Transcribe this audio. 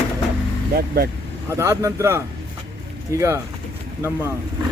Back back. ಅದಾದ ನಂತರ ಈಗ ನಮ್ಮ.